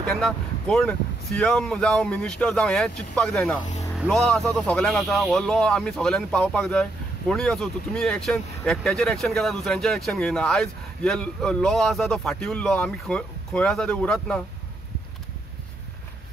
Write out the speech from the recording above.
तेन्ना कोण CM जावं मिनिस्टर जावं हें चिंतपाक जायना. लॉ आसा तो सगल्यांक आसा, हो लॉ आमी सगल्यांनी पावपाक जाय. कोणूय आसूं, तुमी एक्शन एकट्याचेर एक्शन घेता, दुसऱ्यांचेर एक्शन घेयना. आयज हे लॉ आसा तो फाटीं उरलो, आमी खंय आसा ते उरत ना.